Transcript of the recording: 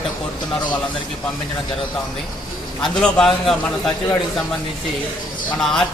కోరుతున్నారో వాళ్ళందరికీ పంపించడం జరుగుతూ ఉంది. అందులో భాగంగా మన సత్యవేడుకు సంబంధించి మన